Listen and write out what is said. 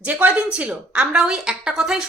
যে কয়দিন ছিল আমরা ওই একটা কথাই।